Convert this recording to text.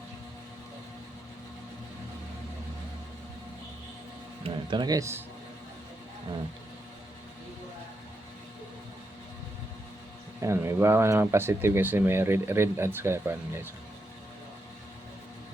Ito na guys. Yan, may bawa naman positive kasi may red ads kaya pa guys.